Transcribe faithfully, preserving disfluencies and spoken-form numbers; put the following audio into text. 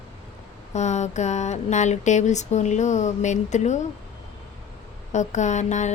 ఒక నాలుగు టేబుల్ స్పూన్లు మెంతులు, ఒక నాలుగు.